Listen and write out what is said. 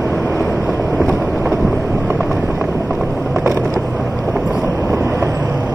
(no speech)